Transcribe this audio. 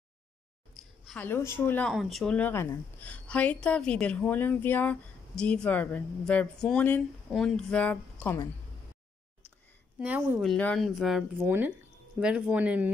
Hallo Schüler und Schülerinnen. Heute wiederholen wir die Verben. Verb wohnen und Verb kommen. Now we will learn Verb wohnen. Verb wohnen.